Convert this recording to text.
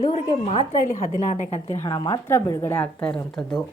ಕೆಲವರಿಗೆ ಮಾತ್ರ ಇಲ್ಲಿ 16ನೇ ಕಂತಿನ ಹಣ ಮಾತ್ರ ಬಿಡುಗಡೆ ಆಗ್ತಾ ಇರುವಂಥದ್ದು.